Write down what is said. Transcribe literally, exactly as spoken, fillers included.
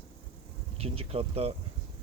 İkinci katta.